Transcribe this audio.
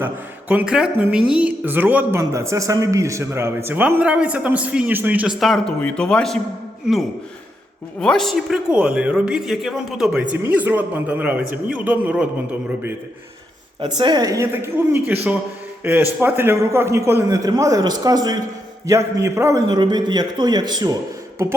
Конкретно мені з Ротбанда це саме більше нравиться. Вам нравиться там з фінішної чи стартової, то ваші, ну, ваші приколи. Робіть, яке вам подобається. Мені з Ротбанда нравиться, мені удобно Ротбандом робити. А це є такі умніки, що шпателя в руках ніколи не тримали, розказують, як мені правильно робити, як то, як сьо.